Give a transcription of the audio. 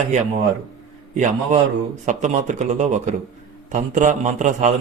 అమ్మవారు. ఈ అమ్మవారు సప్తమాతృకలలో ఒకరు. తంత్ర మంత్ర సాధన.